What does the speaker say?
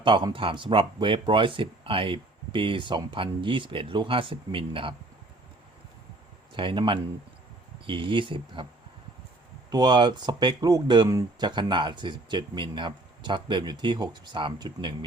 ตอบคำถามสำหรับเวฟ110i ปี 2021 ลูก 50 มิลนะครับ ใช้น้ำมัน E20 ครับ ตัวสเปคลูกเดิมจะขนาด 47 มิลนะครับ ชักเดิมอยู่ที่ 63.1 มิล